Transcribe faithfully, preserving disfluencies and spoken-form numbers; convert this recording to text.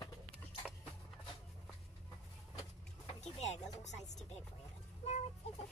They're too big. Those little sides too big for you. But No, it's, it's, it's.